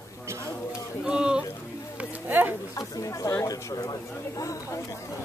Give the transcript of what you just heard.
Ooh.